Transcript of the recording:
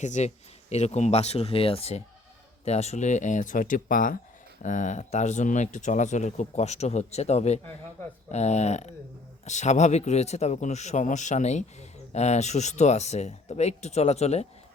যে এরকম বাছুর হয়ে আছে, তা আসলে ছয়টি পা, তার জন্য একটু চলাচলের খুব কষ্ট হচ্ছে। তবে স্বাভাবিক রয়েছে, তবে কোনো সমস্যা নেই, সুস্থ আছে। তবে একটু চলাচলে।